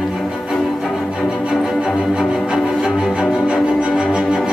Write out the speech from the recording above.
(no speech)